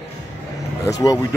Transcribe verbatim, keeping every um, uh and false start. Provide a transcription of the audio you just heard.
That's what we do.